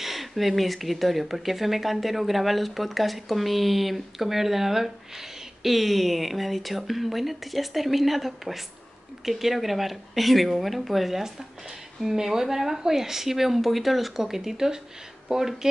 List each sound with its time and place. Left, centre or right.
0.0 s speech: centre